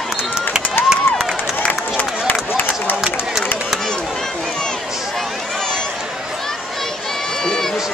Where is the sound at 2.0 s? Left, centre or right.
Left.